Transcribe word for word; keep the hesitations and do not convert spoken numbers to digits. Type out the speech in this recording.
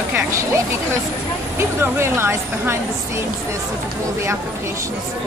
Actually, because people don't realise behind the scenes there's sort of all the applications.